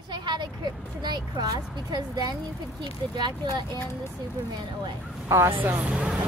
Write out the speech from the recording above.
I had a kryptonite cross because then you could keep the Dracula and the Superman away. Awesome.